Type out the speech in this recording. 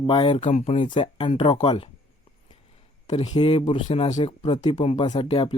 Buyer कंपनीचं Antracol. तर हे बुरशीनाशक प्रतिपंपासाठी आपल्या.